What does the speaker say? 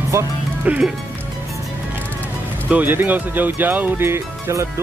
Fuck. Tuh, jadi nggak usah jauh-jauh di Ciledug.